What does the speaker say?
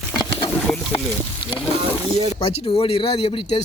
சொல்லு சொல்லு. என்ன? நீ வச்சுட்டு ஓடிடுற, அது எப்படி டேஸ்ட்?